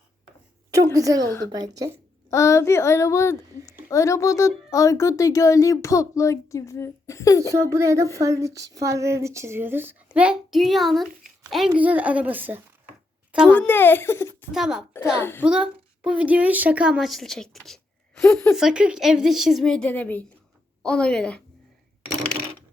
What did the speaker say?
Çok güzel oldu bence. Abi arabanın arka tekerleği patlak gibi. Sonra buraya da farlarını çiziyoruz. Ve dünyanın en güzel arabası. Tamam. Bu ne? Tamam. Bu videoyu şaka amaçlı çektik. Sakın evde çizmeyi denemeyin. Ona göre.